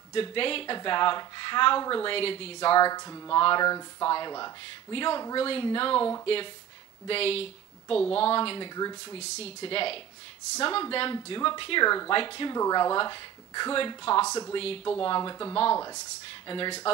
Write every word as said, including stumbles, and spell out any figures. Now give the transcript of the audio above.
Debate about how related these are to modern phyla. We don't really know if they belong in the groups we see today. Some of them do appear, like Kimberella, could possibly belong with the mollusks, and there's